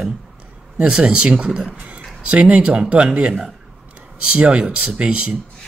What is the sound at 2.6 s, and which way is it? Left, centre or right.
Speech, centre.